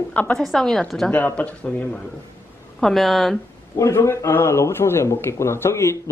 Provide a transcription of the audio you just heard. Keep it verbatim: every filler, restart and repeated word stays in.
아빠 책상 위에 놔두자. 근데 아빠 책상 위에 말고. 그러면 우리 저기, 아, 로봇 청소기 먹겠구나. 저기.